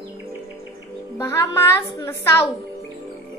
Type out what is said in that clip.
Bahamas Nassau.